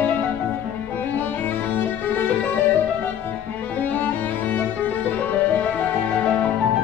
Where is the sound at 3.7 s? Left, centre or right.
Left.